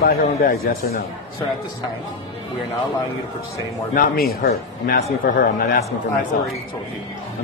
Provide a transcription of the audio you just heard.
Buy her own bags, yes or no? Sir, at this time, we are not allowing you to purchase any more bags. Not me, her. I'm asking for her. I'm not asking for myself. I've already told you.